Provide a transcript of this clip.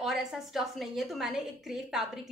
और ऐसा स्टफ नहीं है, तो मैंने एक क्रेप फैब्रिक।